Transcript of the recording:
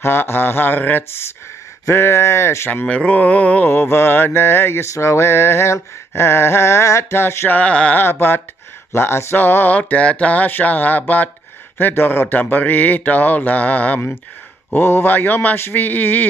הארץ. ושמרו בני ישראל את השבת, לעשות את השבת לדורותם ברית עולם. וביום השביעי.